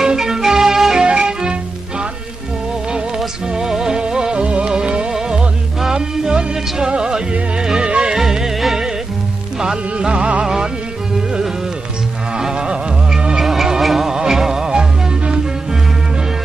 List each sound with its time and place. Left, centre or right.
0.0 s music: centre
1.0 s music: right
3.5 s music: centre; by 8.1 s right
8.2 s music: centre
9.9 s music: right
10.4 s music: right
12.4 s music: right
13.4 s music: centre
14.0 s music: centre; by 15.4 s right